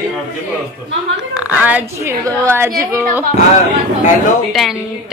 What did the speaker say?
आज वो टेंट।